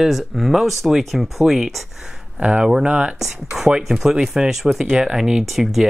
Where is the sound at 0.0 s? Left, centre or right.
Centre.